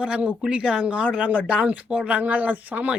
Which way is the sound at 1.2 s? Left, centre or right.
Right.